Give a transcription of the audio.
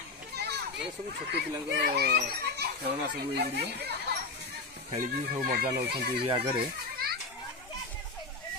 ଏ ସବୁ ଛୋଟ ପିଲାଙ୍କ ଖେଳନା ସବୁ, ଏଇଗୁଡ଼ିକ ଖେଳିକି ସବୁ ମଜା ନେଉଛନ୍ତି ଏଇ ଆଗରେ।